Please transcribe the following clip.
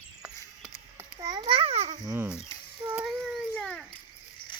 বাবা। হুম। না।